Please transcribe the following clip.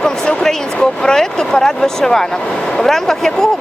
Всеукраїнського проекту «Парад вишиванок», в рамках якого